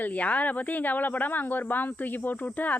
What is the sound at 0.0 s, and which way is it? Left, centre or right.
A woman's voice, left.